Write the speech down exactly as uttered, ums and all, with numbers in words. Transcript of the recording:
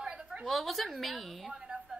Well, it wasn't me.